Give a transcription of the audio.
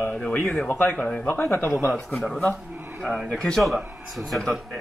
でもいいよね、若いからね。若いから多分まだつくんだろうな。じゃあ化粧がやったって。